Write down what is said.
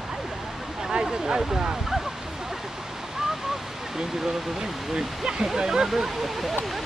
Hij is het uitdagen. Springt hij gewoon op dat ding? Ja.